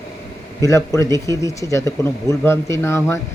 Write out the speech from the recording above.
Fill up করে দেখিয়ে দিচ্ছি যাতে কোনো ভুলভ্রান্তি না হয়।